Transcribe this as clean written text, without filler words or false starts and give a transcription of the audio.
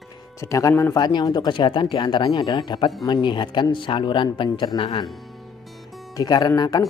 Sedangkan manfaatnya untuk kesehatan diantaranya adalah dapat menyehatkan saluran pencernaan. Dikarenakan